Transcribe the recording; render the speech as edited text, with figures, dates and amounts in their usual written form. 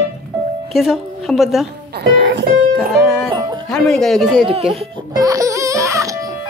계속 한 번 더. 할머니가 여기서 해줄게.